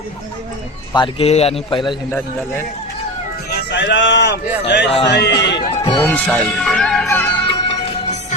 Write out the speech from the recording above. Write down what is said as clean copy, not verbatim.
पालखी आणि पहिला झेंडा निघालाय. साईराम, जय साई. ओम साई.